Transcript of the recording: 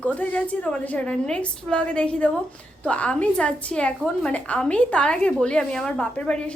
কোথায় যাচ্ছি তোমাদের সেটা নেক্সট ব্লগে দেখিয়ে দেবো। তো আমি যাচ্ছি এখন, মানে আমি তার আগে বলি, আমি আমার বাপের বাড়ি এসে।